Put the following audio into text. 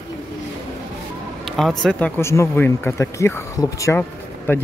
А це також новинка таких хлопчат та